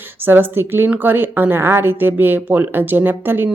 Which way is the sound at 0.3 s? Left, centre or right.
Right.